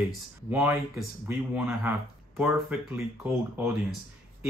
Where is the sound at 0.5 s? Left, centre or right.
Centre.